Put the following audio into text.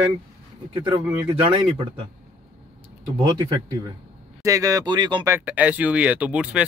की तरफ मिलके जाना ही नहीं पड़ता, तो बहुत इफेक्टिव है। एक पूरी कॉम्पैक्ट एसयूवी है तो बूट स्पेस।